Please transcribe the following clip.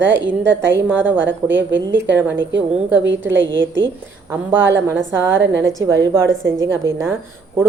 இந்த தை மாதம் வரக்கூடிய வெள்ளிக்கிழமை அன்னைக்கு உங்கள் வீட்டில் ஏற்றி அம்பாளை மனசார நினச்சி வழிபாடு செஞ்சிங்க அப்படின்னா.